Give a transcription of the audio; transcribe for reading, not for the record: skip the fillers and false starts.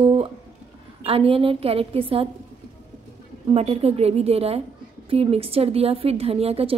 तो अनियन और कैरेट के साथ मटर का ग्रेवी दे रहा है, फिर मिक्सचर दिया, फिर धनिया का।